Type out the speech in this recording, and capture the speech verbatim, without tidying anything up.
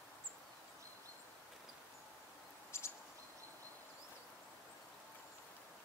(no speech)